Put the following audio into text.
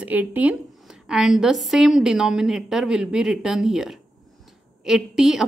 18, and the same denominator will be written here, 80.